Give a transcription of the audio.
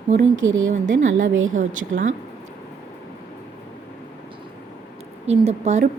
முருங்கைக்கீரையை வந்து நல்லா வேக வச்சுக்கலாம். இந்த பருப்பு.